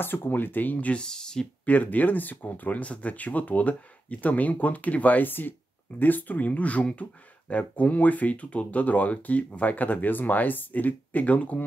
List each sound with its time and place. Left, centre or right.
0.0 s speech: left
1.0 s speech: centre
1.7 s speech: left